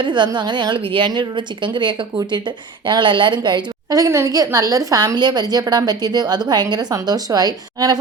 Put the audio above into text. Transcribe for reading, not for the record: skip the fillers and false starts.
തന്നു. അങ്ങനെ ഞങ്ങൾ ബിരിയാണിയുടെ കൂടെ ചിക്കൻ കറിയൊക്കെ കൂട്ടിയിട്ട് ഞങ്ങളെല്ലാവരും കഴിച്ചു. പക്ഷേ എനിക്ക് നല്ലൊരു ഫാമിലിയെ പരിചയപ്പെടാൻ പറ്റിയത് അത് ഭയങ്കര സന്തോഷമായി. അങ്ങനെ.